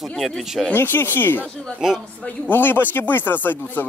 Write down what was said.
Тут не отвечаем. Не хихи. Ну, Улыбочки быстро сойдутся.